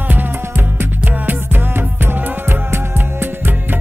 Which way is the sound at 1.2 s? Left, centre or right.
Right.